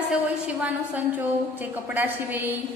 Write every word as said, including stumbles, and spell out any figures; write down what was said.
પાસે હોય સીવાનો સંચો, જે કપડાં સીવે ઈ.